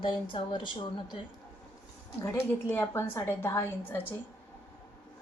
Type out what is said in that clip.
इंचावर शिवून होतोय. घडे घेतले आपण 10.5 इंचाचे.